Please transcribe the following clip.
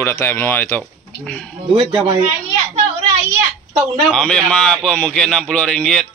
Datai menua itu. Duit jamai. Ambil ma apa mungkin RM60.